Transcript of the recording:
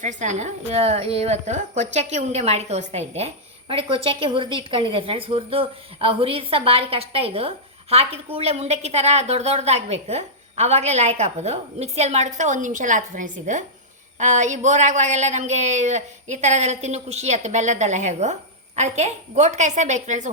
Friends, ನಾನು ಇವತ್ತು ಕೊಚ್ಚಕ್ಕಿ ಉಂಡೆ ಮಾಡಿ ತೋರಿಸ್ತಾ ಇದ್ದೆ. ನೋಡಿ, ಕೊಚ್ಚಕ್ಕಿ ಹುರಿದು ಇಟ್ಕೊಂಡಿದ್ದೆ ಫ್ರೆಂಡ್ಸ್. ಹುರಿದು ಹುರಿದು ಸಹ ಭಾರಿ ಕಷ್ಟ ಇದು. ಹಾಕಿದ ಕೂಡಲೇ ಮುಂಡಕ್ಕಿ ಥರ ದೊಡ್ಡ ದೊಡ್ಡದಾಗಬೇಕು, ಆವಾಗಲೇ ಲಾಯ್ಕ್ ಹಾಕೋದು. ಮಿಕ್ಸಿಯಲ್ಲಿ ಮಾಡೋಕೆ ಸಹ ಒಂದು ನಿಮಿಷ ಆಯ್ತು ಫ್ರೆಂಡ್ಸ್ ಇದು. ಈ ಬೋರ್ ಆಗುವಾಗೆಲ್ಲ ನಮಗೆ ಈ ಥರದೆಲ್ಲ ತಿನ್ನೋ ಖುಷಿ ಆಯ್ತು, ಬೆಲ್ಲದ್ದೆಲ್ಲ ಹೇಗೋ. ಅದಕ್ಕೆ ಗೋಟ್ಕಾಯಿ ಸಹ ಬೇಕು ಫ್ರೆಂಡ್ಸ್.